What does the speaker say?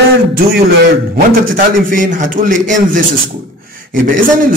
Where do you learn؟ هو انت بتتعلم فين؟ هتقول لي in this school. يبقى إذا.